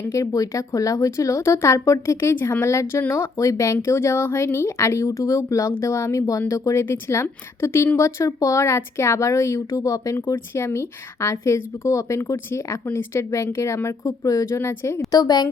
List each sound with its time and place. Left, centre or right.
0.1 s speech: left
10.3 s speech: left
15.1 s a woman's voice: left